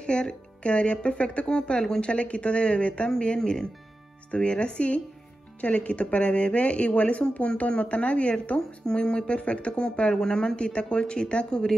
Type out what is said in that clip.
Quedaría perfecto como para algún chalequito de bebé también, miren, estuviera así, chalequito para bebé, igual es un punto no tan abierto, es muy muy perfecto como para alguna mantita, colchita, cubrir.